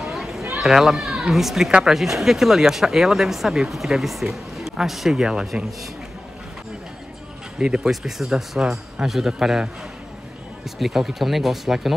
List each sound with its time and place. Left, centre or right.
0.0 s children playing: centre
0.6 s speech: centre
7.5 s speech: centre